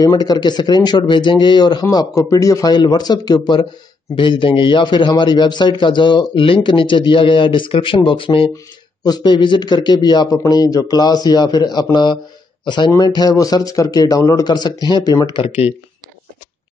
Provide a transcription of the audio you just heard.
Payment करके screenshot भेजेंगे और हम आपको PDF file WhatsApp के ऊपर भेज देंगे, या फिर हमारी वेबसाइट का जो लिंक नीचे दिया गया है डिस्क्रिप्शन बॉक्स में, उस पर विजिट करके भी आप अपनी जो क्लास या फिर अपना असाइनमेंट है वो सर्च करके डाउनलोड कर सकते हैं पेमेंट करके।